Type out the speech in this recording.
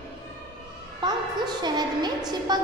पंख शहद में चिपक।